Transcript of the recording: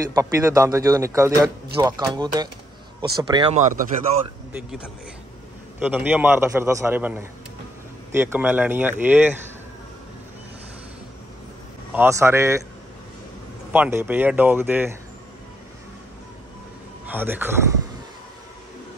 پپی دے دند جدوں نکلدے آ جواکاں وانگو، تے اوہ سپریاں ماردا پھردا اور ڈگی تھلے، تے اوہ دندیاں ماردا پھردا سارے بنے۔ تے اک میں لینی آ ایہہ۔ آ سارے بھانڈے پئے آ ڈاگ دے۔ آ دیکھو۔